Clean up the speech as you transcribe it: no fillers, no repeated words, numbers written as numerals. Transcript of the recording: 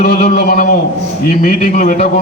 రోజుల్లో మనము ఈ మీటింగ్లు పెట్టకుండా.